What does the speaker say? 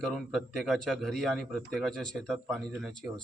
करून प्रत्येकाच्या घरी आणि प्रत्येकाच्या शेतात पाणी देण्याची व्यवस्था.